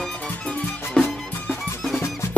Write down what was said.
(no speech)